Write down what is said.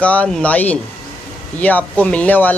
का 9 ये आपको मिलने वाला।